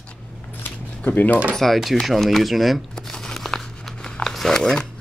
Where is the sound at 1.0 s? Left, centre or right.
Left.